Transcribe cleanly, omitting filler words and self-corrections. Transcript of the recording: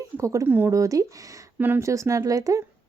ఇంకొకటి మూడోది మనం చూసినట్లయితే.